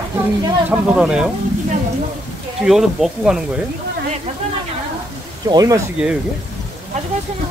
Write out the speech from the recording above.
참소라네요. 지금 여기서 먹고 가는 거예요? 네, 간단하게. 지금 얼마씩이에요, 여기? 가져가시는.